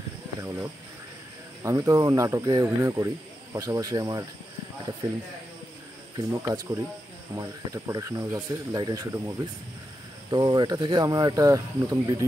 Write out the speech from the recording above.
এটা হলো, আমি তো নাটকে অভিনয় করি, পাশাপাশি আমার একটা ফিল্মও কাজ করি। আমার একটা প্রোডাকশন হাউস আছে, light and shadow movies. তো এটা থেকে আমার একটা নতুন ভিডিও।